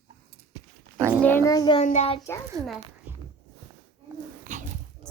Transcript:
Birilerine göndereceğiz mi?